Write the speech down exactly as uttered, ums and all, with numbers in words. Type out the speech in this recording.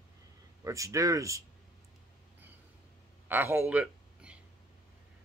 What you do is I hold it.